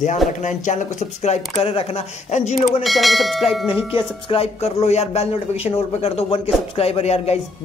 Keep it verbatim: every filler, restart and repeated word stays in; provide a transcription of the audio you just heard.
ध्यान रखना and channel को सब्सक्राइब कर रखना। एंड जिन लोगों ने चैनल को सब्सक्राइब नहीं किया सब्सक्राइब कर लो यार, bell notification all पे कर दो, वन के सब्सक्राइबर यार गाइस।